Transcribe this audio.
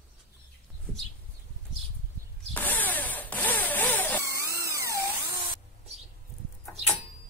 (no speech)